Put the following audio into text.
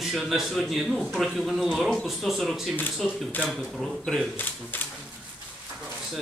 Що на сьогодні, ну, проти минулого року 147% темпи приросту. Все.